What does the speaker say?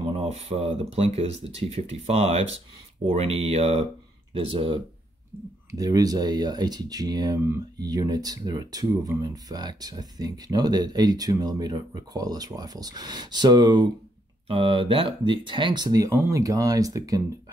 Off the Plinkers, the T-55s, or any, there is a ATGM unit. There are two of them, in fact, I think. No, they're 82 millimeter recoilless rifles. So that the tanks are the only guys that can